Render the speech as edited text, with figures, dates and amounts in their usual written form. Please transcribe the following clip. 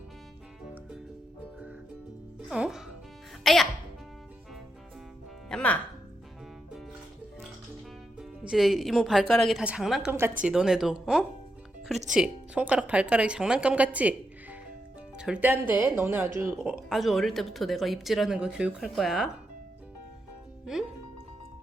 어? 아야! 얌마! 이제 이모 발가락이 다 장난감 같지, 너네도. 어? 그렇지. 손가락 발가락이 장난감 같지? 절대 안 돼. 너네 아주 아주 어릴 때부터 내가 입질하는 거 교육할 거야. 응?